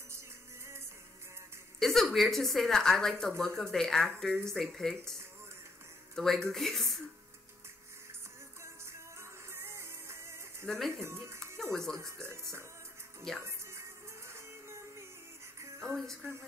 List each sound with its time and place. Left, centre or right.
1.8 s a woman's voice: centre
6.1 s a woman's voice: centre
9.5 s music: right
10.7 s a woman's voice: centre
11.0 s speech: right
11.3 s music: centre
13.4 s music: right
16.0 s a woman's voice: centre